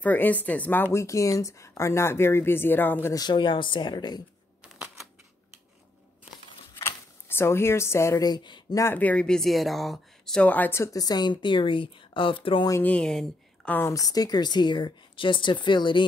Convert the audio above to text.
For instance, my weekends are not very busy at all. I'm going to show y'all Saturday. So here's Saturday, not very busy at all. So I took the same theory of throwing in stickers here just to fill it in.